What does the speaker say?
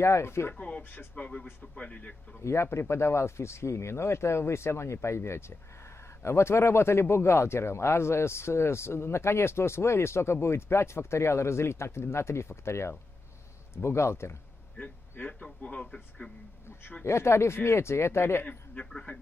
От какого общества вы выступали лектором? Я преподавал физхимию, но это вы все равно не поймете. Вот вы работали бухгалтером, а наконец-то усвоили, сколько будет 5 факториал разделить на 3 факториал. Бухгалтер. Это в бухгалтерском учете. Это арифметика, это не.